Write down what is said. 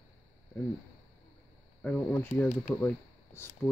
And I don't want you guys to put, like, spoilers.